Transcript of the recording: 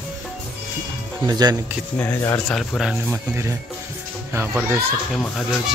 न जाने कितने हजार साल पुराने मंदिर है। यहाँ पर देख सकते हैं महादेव जी।